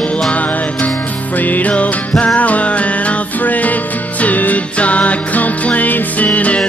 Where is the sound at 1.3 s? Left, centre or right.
Left.